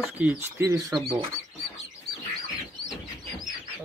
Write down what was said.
И 4 шабо.